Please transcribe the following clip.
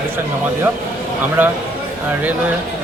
জমা দেওয়া। আমরা রেলওয়ে।